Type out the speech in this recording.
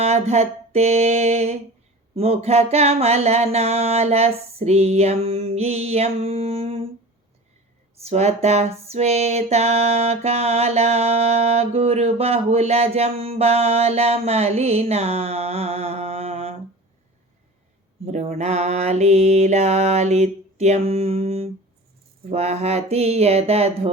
ధత్తే ముఖకమలనాళశ్రియం ఇయం. స్వతః Shweta Kaala గురుబహుళజంబాలమలినా మృణాళీలాలిత్యం వహతి.